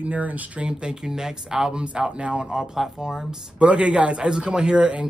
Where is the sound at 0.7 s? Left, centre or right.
Right.